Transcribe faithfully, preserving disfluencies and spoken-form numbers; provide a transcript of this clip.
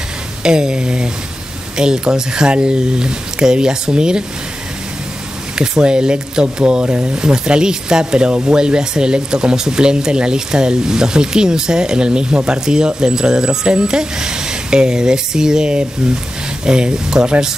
Eh, el concejal que debía asumir, que fue electo por nuestra lista, pero vuelve a ser electo como suplente en la lista del dos mil quince, en el mismo partido dentro de otro frente, eh, decide eh, correr.